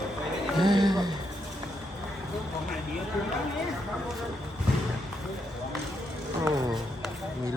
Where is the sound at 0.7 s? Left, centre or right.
Centre.